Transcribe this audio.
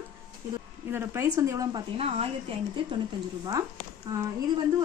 இதோட ப்ரைஸ் வந்து எவ்வளோன்னு பார்த்தீங்கன்னா 1595 ரூபாய். இது வந்து.